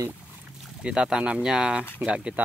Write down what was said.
Kita tanamnya nggak kita